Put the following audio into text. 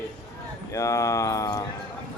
Ya.